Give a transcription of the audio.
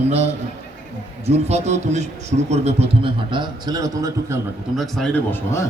তোমরা জুলফা তো তুমি শুরু করবে প্রথমে হাঁটা। ছেলেরা তোমরা একটু খেয়াল রাখো, তোমরা এক সাইডে বসো, হ্যাঁ।